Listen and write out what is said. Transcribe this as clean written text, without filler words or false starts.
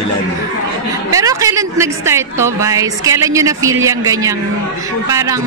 Pero kailan nag-start to, Vice? Kailan nyo na-feel yung ganyang parang